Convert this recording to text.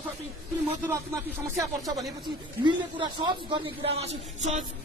कुनै मजदुरमाथि समस्या पर्छ भनेपछि मिल्ने कुरा सहज गर्ने कुरामा चाहिँ सहज।